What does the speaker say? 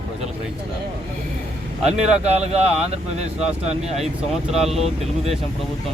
ప్రజలు గ్రహించినారు. అన్ని రకాలుగా ఆంధ్రప్రదేశ్ రాష్ట్రాన్ని 5 సంవత్సరాల్లో తెలుగుదేశం ప్రభుత్వం.